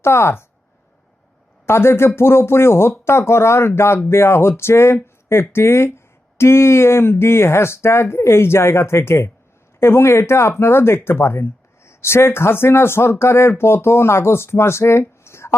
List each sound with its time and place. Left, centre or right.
0.0 s speech: left
1.6 s speech: left